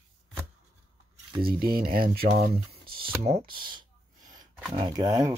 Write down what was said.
Dizzy Dean and John Smoltz. All right, guys, we'll